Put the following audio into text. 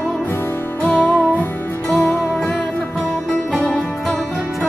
Oh, poor and humble, come.